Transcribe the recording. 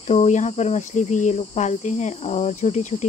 तो यहाँ पर मछली भी ये लोग पालते हैं और छोटी छोटी।